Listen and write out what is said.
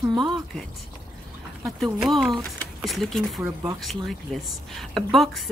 Market. But the world is looking for a box like this, a box.